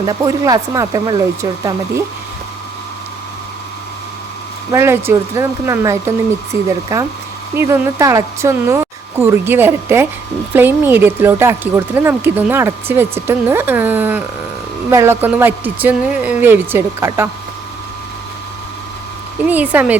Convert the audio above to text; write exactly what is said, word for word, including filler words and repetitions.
അപ്പോൾ ഒരു ഗ്ലാസ് മാത്രം വെള്ളം ഒഴിച്ച് കൊടുത്താൽ മതി. വെള്ളം ഒഴിച്ച് കൊടുത്തിട്ട് നമുക്ക് നന്നായിട്ടൊന്ന് മിക്സ് ചെയ്തെടുക്കാം. ഇനി ഇതൊന്ന് തിളച്ചൊന്ന് കുറുകി വരട്ടെ. ഫ്ലെയിം മീഡിയത്തിലോട്ട് ആക്കി കൊടുത്തിട്ട് നമുക്കിതൊന്ന് അടച്ച് വെച്ചിട്ടൊന്ന് വെള്ളമൊക്കെ ഒന്ന് വറ്റിച്ചൊന്ന് വേവിച്ചെടുക്കാം കേട്ടോ. ഇനി ഈ സമയത്ത്.